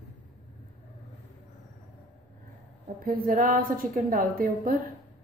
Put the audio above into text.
और फिर ज़रा सा चिकन डालते हैं ऊपर।